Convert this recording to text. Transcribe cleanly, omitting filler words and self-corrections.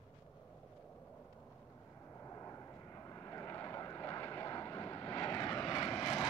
(no speech)